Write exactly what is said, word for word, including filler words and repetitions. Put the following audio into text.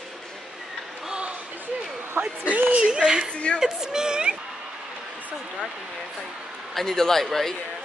Is it? Oh, it's me. It's you. It's me. It's so dark in here. It's like I need the light, right? Yeah.